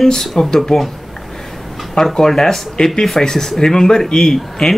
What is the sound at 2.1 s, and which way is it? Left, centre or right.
Speech, centre.